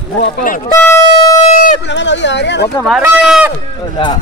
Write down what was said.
Huwag na, mare. Wala.